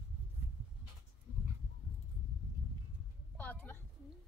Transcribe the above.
فاطمه.